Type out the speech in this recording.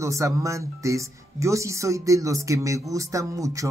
Los amantes, yo sí soy de los que me gusta mucho.